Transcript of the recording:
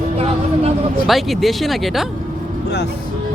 ভাই কি দেশি নাকি এটা?